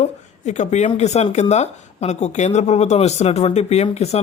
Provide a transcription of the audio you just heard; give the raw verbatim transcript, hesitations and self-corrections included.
ఇక పిఎం కిసాన్ కింద మనకు కేంద్ర ప్రభుత్వం ఇస్తున్నటువంటి పిఎం కిసాన్.